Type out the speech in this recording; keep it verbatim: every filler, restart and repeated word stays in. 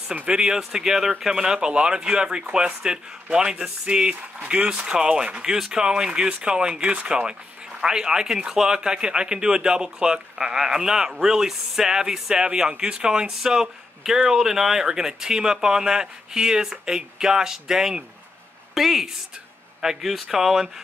Some videos together coming up. A lot of you have requested wanting to see goose calling, goose calling, goose calling, goose calling. I, I can cluck, I can, I can do a double cluck. I, I'm not really savvy, savvy on goose calling, so Garold and I are gonna team up on that. He is a gosh dang beast at goose calling.